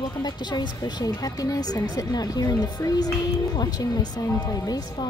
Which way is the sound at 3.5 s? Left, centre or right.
Left.